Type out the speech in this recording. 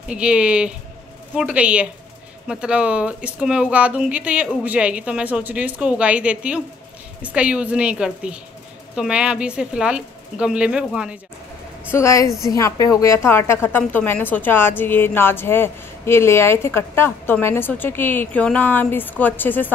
ये फूट गई है, मतलब इसको मैं उगा दूंगी तो ये उग जाएगी। तो मैं सोच रही हूँ इसको उगा ही देती हूँ, इसका यूज़ नहीं करती। तो मैं अभी इसे फ़िलहाल गमले में उगाने जा। सो गाइस यहाँ पे हो गया था आटा ख़त्म, तो मैंने सोचा आज ये नाज है ये ले आए थे कट्टा, तो मैंने सोचा कि क्यों ना अब इसको अच्छे से।